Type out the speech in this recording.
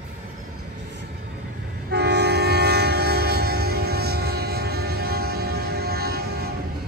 (no speech)